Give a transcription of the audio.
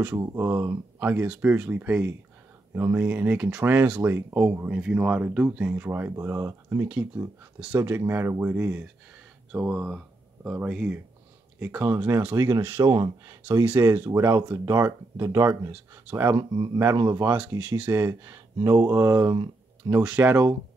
I get spiritually paid. You know what I mean? And it can translate over if you know how to do things right. But let me keep the subject matter where it is. So right here, it comes now. So he's gonna show him. So he says, without the darkness. So Madame Blavatsky, she said, no shadow.